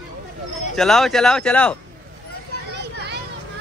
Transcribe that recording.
चलाओ चलाओ चलाओ।